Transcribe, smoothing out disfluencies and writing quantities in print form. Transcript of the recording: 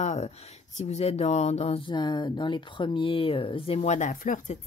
Si vous êtes dans les premiers émois d'un flirt, etc.